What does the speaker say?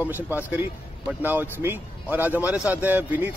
Permission पास करी, but now it's me. और आज हमारे साथ है विनीत।